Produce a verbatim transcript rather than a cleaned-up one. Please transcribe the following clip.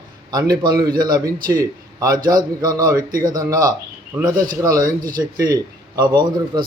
అన్ని పనులు విజయం లభించి ఆధ్యాత్మికంగా, వ్యక్తిగతంగా ఉన్నత శిఖరాలు లభించే శక్తి ఆ భగవంతుని.